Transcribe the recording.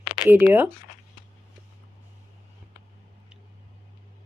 Geliyor.